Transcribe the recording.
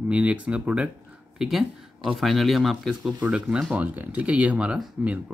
Main reaction का product, ठीक है। और फाइनली हम आपके इसको प्रोडक्ट में पहुंच गए, ठीक है। ये हमारा मेन।